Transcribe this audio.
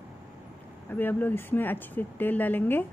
अभी हम लोग इसमें अच्छे से तेल डालेंगे।